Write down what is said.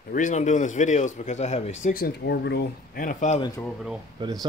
The reason I'm doing this video is because I have a 6-inch orbital and a 5-inch orbital, but in some